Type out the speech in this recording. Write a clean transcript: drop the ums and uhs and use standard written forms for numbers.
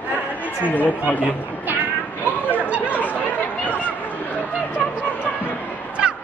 豬腦一拍嘢。